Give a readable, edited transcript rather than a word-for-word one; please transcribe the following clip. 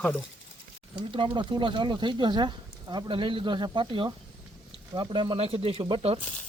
ખાડો. તો મિત્રો, આપણો ચૂલો ચાલુ થઈ ગયો છે. આપણે લઈ લીધો છે પાટિયો. તો આપણે એમાં નાખી દઈશું બટર.